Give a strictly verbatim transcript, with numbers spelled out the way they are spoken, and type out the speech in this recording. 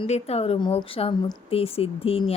ಖಂಡಿತ ಅವರು ಮೋಕ್ಷ, ಮುಕ್ತಿ, ಸಿದ್ಧಿ.